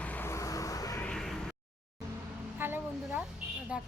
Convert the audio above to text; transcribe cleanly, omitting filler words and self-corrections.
Hello বন্ধুরা, দেখো।